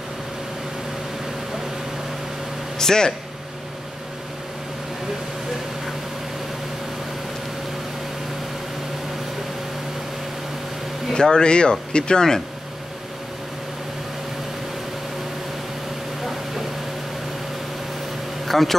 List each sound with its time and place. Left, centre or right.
2.8 s speech: centre
11.1 s speech: left
18.5 s a man's voice: centre